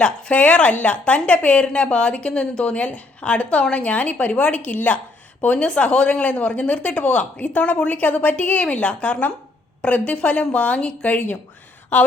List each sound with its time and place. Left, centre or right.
0.0 s a woman's voice: left